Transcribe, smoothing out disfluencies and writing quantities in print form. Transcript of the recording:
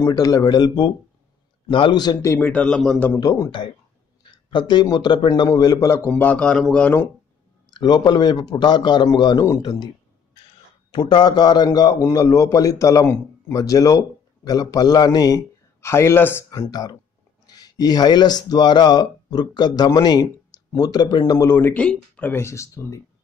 మీటర్ల వెడల్పు, 4 సెంటీమీటర్ల మందముతో ఉంటాయి. ప్రతి మూత్రపిండము వెలుపల కుంభాకారముగాను లోపలి వైపు పుటాకారముగాను ఉంటుంది. పుటాకారంగా ఉన్న లోపలి తలం మధ్యలో గల పల్లాన్ని హైలస్ అంటారు. ఈ హైలస్ ద్వారా వృక్క ధమని మూత్రపిండములోనికి ప్రవేశిస్తుంది.